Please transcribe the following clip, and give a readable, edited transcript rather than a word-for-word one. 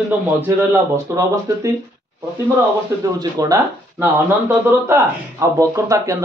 ବିନ୍ଦୁ ମଝିରେ ରହିଲା ବସ୍ତୁର ଅବସ୍ଥିତି। ପ୍ରତିମର ଅବସ୍ଥିତି ହଉଛି କଣା ନା ଅନନ୍ତ ଦୂରତା ଆଉ ବକ୍ରତା କେନ୍ଦ୍ର।